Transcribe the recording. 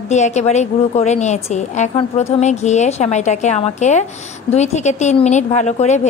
দিয়ে একেবারেই গুঁড়ো করে নিয়েছি। এখন প্রথমে ঘিয়ে সেমাইটাকে আমাকে 2 থেকে 3 মিনিট ভালো করে।